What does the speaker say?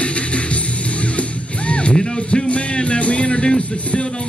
You know, two men that we introduced that still don't